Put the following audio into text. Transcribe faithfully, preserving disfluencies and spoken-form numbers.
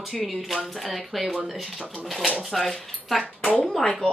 Two nude ones and a clear one that has just dropped on the floor. So that, oh my god.